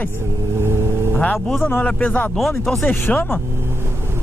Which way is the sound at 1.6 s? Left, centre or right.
Left.